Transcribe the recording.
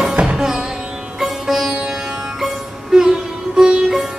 (no speech)